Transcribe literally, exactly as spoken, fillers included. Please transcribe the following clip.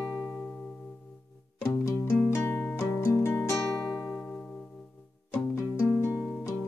(no speech)